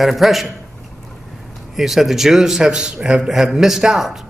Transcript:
Impression. He said the Jews have missed out.